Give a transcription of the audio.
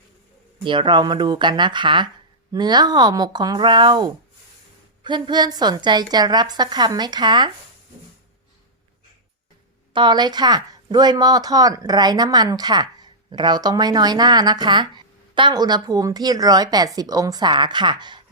เดี๋ยวเรามาดูกันนะคะ เนื้อห่อหมกของเรา เพื่อนๆสนใจจะรับสักคำไหมคะ ต่อเลยค่ะ ด้วยหม้อทอดไร้น้ำมันค่ะ เราต้องไม่น้อยหน้านะคะ ตั้งอุณหภูมิที่ 180 องศาค่ะ